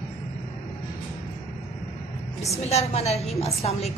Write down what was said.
बिस्मिल्लाहिर्रहमानिर्रहीम। अस्सलाम वालेकुम।